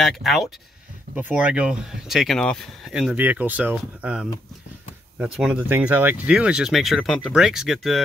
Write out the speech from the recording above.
Back out before I go taking off in the vehicle. So that's one of the things I like to do, is just make sure to pump the brakes, get the